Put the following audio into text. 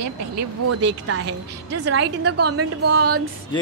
पहले वो देखता है? Just write in the comment box.